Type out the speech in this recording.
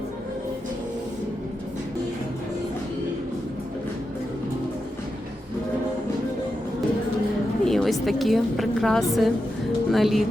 І ось такі прикраси на літо.